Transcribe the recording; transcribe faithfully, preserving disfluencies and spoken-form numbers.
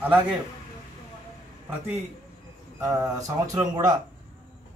అలాగే ప్రతి సంవత్సరం కూడా.